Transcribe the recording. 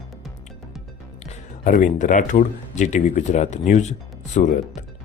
Arvind Rathod, GTV Gujarat news, Surat.